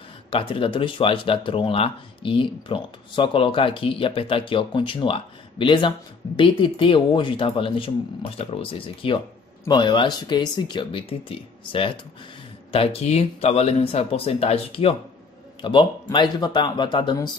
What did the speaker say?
Carteira da Trust Wallet da Tron lá e pronto. Só colocar aqui e apertar aqui, ó, continuar. Beleza? BTT hoje tá valendo, deixa eu mostrar pra vocês aqui, ó. Bom, eu acho que é isso aqui, ó, BTT, certo? Tá aqui, tá valendo essa porcentagem aqui, ó, tá bom? Mas ele vai tá dando uns